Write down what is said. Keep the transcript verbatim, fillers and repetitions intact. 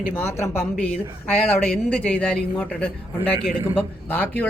വേണ്ടി മാത്രം പമ്പ് ചെയ്ത് അയാൾ അവിടെ എന്ത് ചെയ്താലും ഇങ്ങോട്ടിട്ട് ഉണ്ടാക്കിയെടുക്കുമ്പം ബാക്കിയുള്ള.